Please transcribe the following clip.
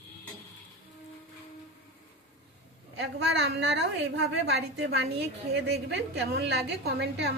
একবার আপনারাও এইভাবে বাড়িতে বানিয়ে খেয়ে দেখবেন কেমন লাগে, কমেন্টে।